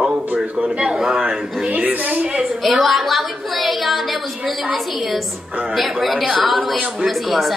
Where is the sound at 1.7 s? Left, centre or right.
Right.